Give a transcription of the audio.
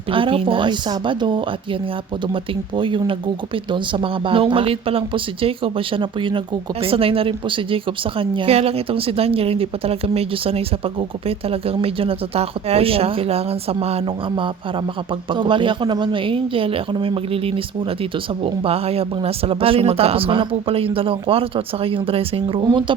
Araw po ay Sabado at yan nga po, dumating po yung naggugupit doon sa mga bata. Noong maliit pa lang po si Jacob, ay siya na po yung naggugupit. Sanay na rin po si Jacob sa kanya. Kaya lang itong si Daniel hindi pa talaga medyo sanay sa paggugupit. Talagang medyo natatakot po siya. Kailangan samahan ng ama para makapagpagupit. So bali ako naman, may Angel, ako naman maglilinis muna dito sa buong bahay habang nasa labas yung Bali natapos ko na po pala yung dalawang kwarto at saka yung dressing room. Pumunta